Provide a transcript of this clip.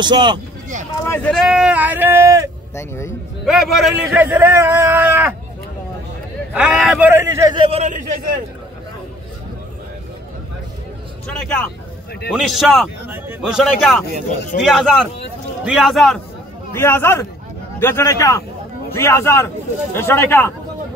তাই নি ভাই? বড় ইলিশ আইছে রে, বড় ইলিশ আইছে, বড় ইলিশ আইছে। টাকা 1900, 1900 টাকা, 2000, 2000, 2000, 2000 টাকা, 2000, 200 টাকা।